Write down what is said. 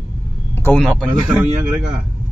कहूँ ना अपन। मैं तो चलो यहाँ करेगा।